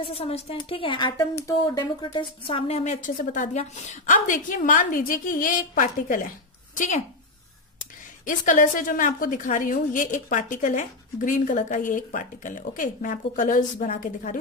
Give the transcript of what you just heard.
से समझते हैं, ठीक है। एटम तो डेमोक्रिटस साहब ने हमें अच्छे से बता दिया। अब देखिए, मान लीजिए कि ये एक पार्टिकल है, ठीक है। इस कलर से जो मैं आपको दिखा रही हूँ ये एक पार्टिकल है, ग्रीन कलर का ये एक पार्टिकल है, ओके। मैं आपको कलर्स बना के दिखा रही हूँ।